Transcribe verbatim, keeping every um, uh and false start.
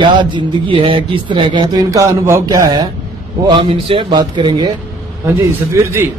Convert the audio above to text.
क्या जिंदगी है, किस तरह का है, तो इनका अनुभव क्या है वो हम इनसे बात करेंगे। हाँ जी सतवीर जी।